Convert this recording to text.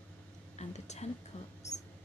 and the Ten of Cups.